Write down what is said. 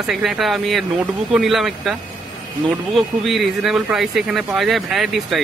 এখানে একটা আমি নোটবুকও নিলাম, একটা নোটবুকও খুবই রিজনেবল প্রাইসে এখানে পাওয়া যায়, ভ্যারাইটিস টাইপ।